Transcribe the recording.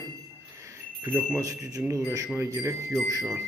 Bir lokma süt için de uğraşmaya gerek yok şu an.